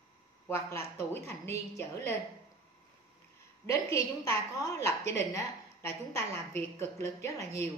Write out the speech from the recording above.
hoặc là tuổi thành niên trở lên. Đến khi chúng ta có lập gia đình á, là chúng ta làm việc cực lực rất là nhiều.